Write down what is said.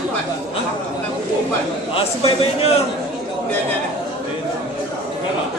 Sebaik-baiknya.